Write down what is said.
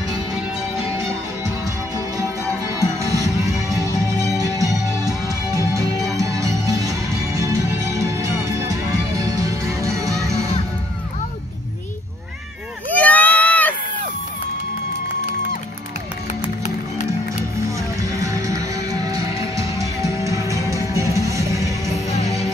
Yes!